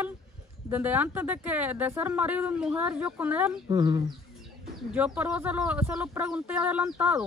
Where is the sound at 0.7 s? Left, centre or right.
Centre.